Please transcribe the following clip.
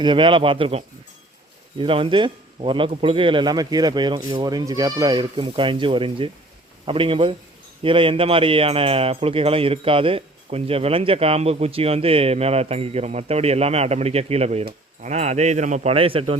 இந்த வேலை பார்த்துருக்கோம். இதில் வந்து ஓரளவுக்கு புழுக்கைகள் எல்லாமே கீழே போயிடும். இது 1 இன்ச்சு கேப்பில் இருக்குது, 3/4 இன்ச்சு 1 இன்ச்சு. அப்படிங்கும்போது இதில் எந்த மாதிரியான புழுக்கைகளும் இருக்காது. கொஞ்சம் விளைஞ்ச காம்பு குச்சி வந்து மேலே தங்கிக்கிறோம். மற்றபடி எல்லாமே ஆட்டோமேட்டிக்காக கீழே போயிடும். ஆனால் அதே இது நம்ம பழைய செட்டு வந்து.